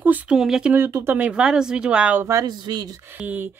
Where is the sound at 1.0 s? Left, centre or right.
Right.